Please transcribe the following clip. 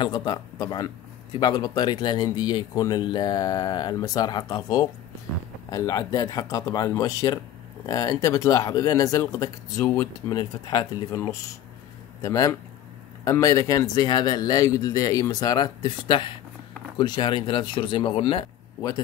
الغطاء. طبعا في بعض البطاريات الهندية يكون المسار حقها فوق، العداد حقها طبعا المؤشر. انت بتلاحظ إذا نزل قدك تزود من الفتحات اللي في النص، تمام. اما إذا كانت زي هذا لا يوجد لديها اي مسارات، تفتح كل شهرين 3 شهور زي ما قلنا.